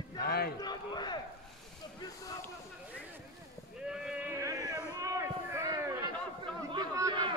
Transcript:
Ай!